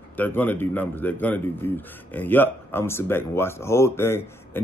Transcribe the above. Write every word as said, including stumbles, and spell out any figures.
They're gonna do numbers. They're gonna do views. And yep, I'm gonna sit back and watch the whole thing. And